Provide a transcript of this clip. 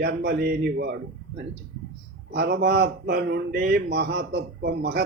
జన్మలేనివాడు అని. పరమాత్మ నుండే మహతత్వం.